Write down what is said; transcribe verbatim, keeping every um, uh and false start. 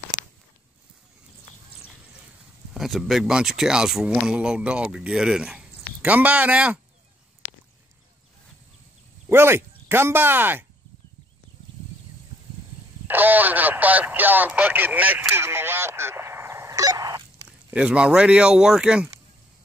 That's a big bunch of cows for one little old dog to get, isn't it? Come by now. Willie, come by. Salt is in a five-gallon bucket next to the molasses. Is my radio working?